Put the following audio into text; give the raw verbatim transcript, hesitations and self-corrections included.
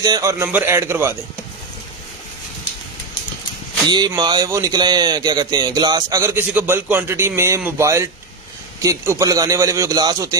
और number add करवा दें। ये माए वो निकले हैं, क्या कहते हैं, ग्लास। अगर किसी को बल्क क्वांटिटी में मोबाइल के ऊपर लगाने वाले वो ग्लास होते हैं।